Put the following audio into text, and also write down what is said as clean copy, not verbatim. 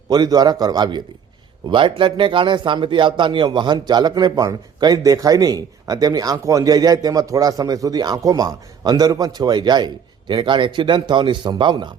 Police દ્વારા કરવામાં આવી હતી. વ્હાઇટ લાઇટને કારણે સામેથી આવતા અન્ય વાહન ચાલકને પણ કંઈ દેખાય નહીં અને તેમની આંખો અંજાઈ જાય, તેમાં થોડા સમય સુધી આંખોમાં અંધારું પણ છવાઈ જાય, જેને કારણે એક્સિડન્ટ થવાની સંભાવના.